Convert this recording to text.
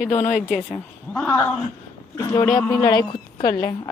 ये दोनों एक जैसे हैं, इसलिए अपनी लड़ाई खुद कर लें।